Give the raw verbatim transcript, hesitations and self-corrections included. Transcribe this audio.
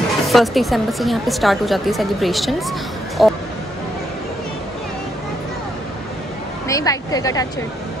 First दिसंबर से यहाँ पे स्टार्ट हो जाती है सेलिब्रेशंस। और नहीं बाइक करेगा टच।